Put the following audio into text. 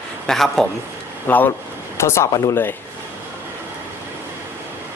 นะครับผมเราทดสอบกันดูเลย